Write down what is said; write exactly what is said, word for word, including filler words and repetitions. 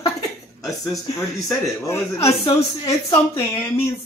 Assist. What you said it. What was it? Associ- it's something. It means.